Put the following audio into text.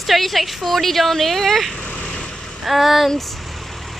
3640 John Deere, and.